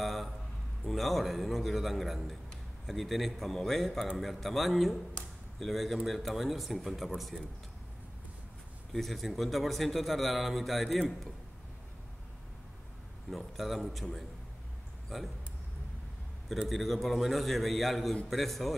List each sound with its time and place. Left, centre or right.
0.0 s a sound: centre
0.8 s a man's voice: centre
8.9 s a man's voice: centre
13.3 s a man's voice: centre
15.1 s speech: centre
16.6 s a man's voice: centre